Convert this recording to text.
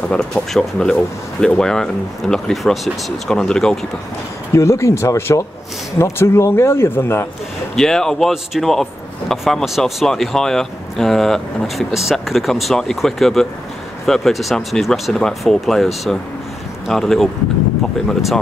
I've had a pop shot from a little way out, and luckily for us, it's gone under the goalkeeper. You were looking to have a shot not too long earlier than that. Yeah, I was. Do you know what? I found myself slightly higher, and I think the set could have come slightly quicker, but fair play to Samson, he's wrestling about four players, so I had a little pop at him at the time.